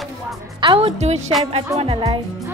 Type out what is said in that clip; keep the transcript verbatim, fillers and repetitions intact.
I would do it, Shem. I don't wanna lie.